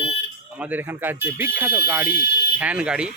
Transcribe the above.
আমাদের এখানকার যে বিখ্যাত গাড়ি, ভ্যান গাড়ি।